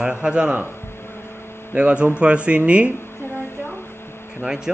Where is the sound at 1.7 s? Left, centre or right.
Right.